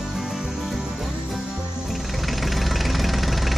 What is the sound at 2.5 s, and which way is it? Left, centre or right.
Engine, centre.